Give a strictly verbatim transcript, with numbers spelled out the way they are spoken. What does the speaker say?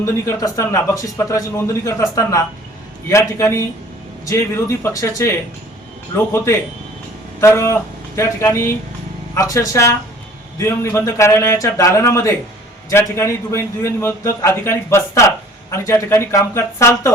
नोंदणी करत असताना, बक्षीसपत्राची नोंदणी करत असताना या ठिकाणी जे विरोधी पक्षाचे लोक होते, तर त्या ठिकाणी अक्षरशः दुय्यम निबंधक कार्यालयाच्या दालनामध्ये, ज्या ठिकाणी दुबई दुय्यम निबंधक अधिकारी बसतात आणि ज्या ठिकाणी कामकाज चालतं.